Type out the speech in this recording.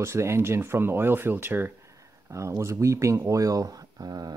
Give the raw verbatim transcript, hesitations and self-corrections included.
Goes to the engine from the oil filter, uh, was weeping oil uh,